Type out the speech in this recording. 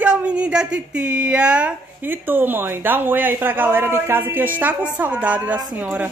É o menino da titia. E tu, mãe, dá um oi aí pra galera de casa que está com saudade da senhora.